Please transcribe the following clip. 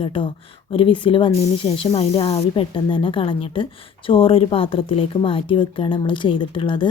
കേട്ടോ. ഒരു വിസിൽ വന്നതിന് ശേഷം അതിന്റെ ആവി പെട്ടെന്ന് തന്നെ കളഞ്ഞിട്ട് ചോറൊരു പാത്രത്തിലേക്ക് മാറ്റി വെക്കുകയാണ് നമ്മൾ ചെയ്തിട്ടുള്ളത്.